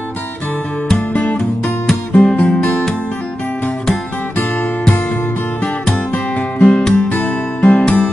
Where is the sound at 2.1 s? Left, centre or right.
Left.